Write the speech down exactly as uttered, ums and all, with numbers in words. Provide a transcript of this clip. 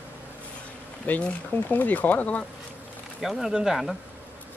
Đây không không có gì khó đâu các bạn, kéo rất là đơn giản thôi.